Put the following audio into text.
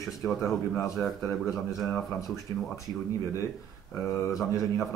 Šestiletého gymnázia, které bude zaměřené na francouzštinu a přírodní vědy. Zaměření na